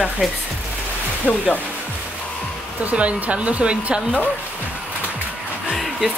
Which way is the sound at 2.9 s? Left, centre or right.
Right.